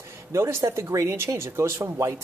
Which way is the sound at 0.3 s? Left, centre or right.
Right.